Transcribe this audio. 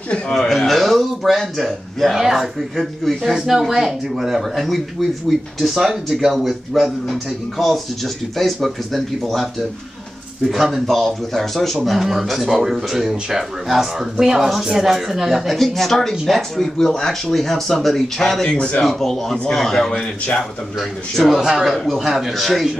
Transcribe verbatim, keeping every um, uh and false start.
Oh, yeah. Hello, Brandon. Yeah, Yeah. like we couldn't, we couldn't, There's no way. we couldn't do whatever. And we we've we decided to go with, rather than taking calls, to just do Facebook, because then people have to become involved with our social networks in order That's why we put a to chat room on our ask them the We all, questions. yeah, that's another thing. Yeah, I think We have our chat starting next week room. we'll actually have somebody chatting I think so. with people online. He's gonna go in and chat with them during the show. So we'll have a, great. we'll have Interaction. Shay.